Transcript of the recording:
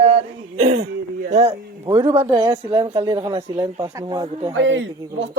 ভৰিটো বাদ দে, চিলাইন কালি দেখা নাই, চিলাইন পাছ নোহোৱা গোটেই হাত পিকি গ'ল।